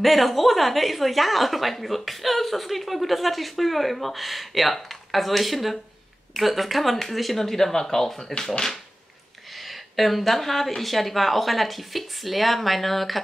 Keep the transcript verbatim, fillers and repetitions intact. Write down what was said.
Nee, das Rosa, ne? Ich so, ja. Und meinten die so, krass, das riecht voll gut, das hatte ich früher immer. Ja, also ich finde, das, das kann man sich hin und wieder mal kaufen, ist so. Ähm, dann habe ich ja, die war auch relativ fix leer, meine